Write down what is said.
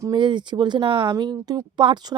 মেজে দিচ্ছি। বলছে না আমি, তুমি পারছো না।